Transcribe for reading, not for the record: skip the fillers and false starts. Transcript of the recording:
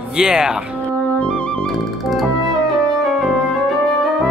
Yeah!